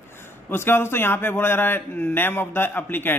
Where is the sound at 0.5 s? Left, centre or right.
Left.